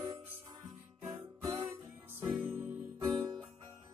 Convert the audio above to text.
Usah kau tangisi.